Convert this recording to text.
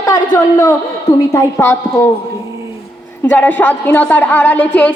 তার জন্য তুমি তাই পাথর। যারা স্বাধীনতার আড়ালে চেয়ে।